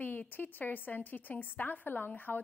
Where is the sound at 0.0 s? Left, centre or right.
Left.